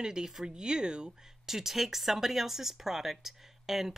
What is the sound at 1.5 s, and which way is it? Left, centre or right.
Speech, centre.